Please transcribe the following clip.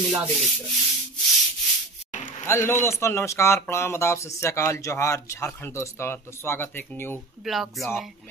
मिला देंगे इस तरह। हेलो दोस्तों, नमस्कार, प्रणाम, आदाब, सत श्री अकाल, जोहार झारखंड दोस्तों। तो स्वागत है एक न्यू ब्लॉग में।